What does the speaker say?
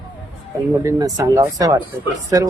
पण मुलींना सांगावंसं वाटतं की सर्व.